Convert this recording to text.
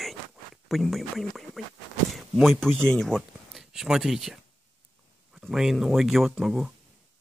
Мой пузень, вот. Смотрите. Вот мои ноги вот могу.